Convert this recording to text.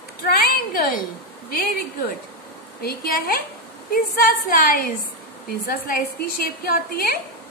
Triangle. Very good. ये क्या है? Pizza slice. Pizza slice की शेप क्या होती है?